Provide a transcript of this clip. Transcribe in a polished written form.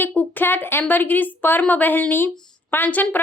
કુખ્યાત ambergris sperm વ્હેલની પાચન.